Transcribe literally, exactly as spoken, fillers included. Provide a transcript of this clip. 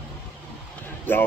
Y'all.